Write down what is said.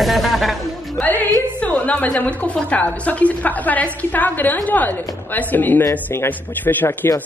Olha isso! Não, mas é muito confortável. Só que parece que tá grande, olha. Olha assim mesmo. Né, sim. Aí você pode fechar aqui, ó.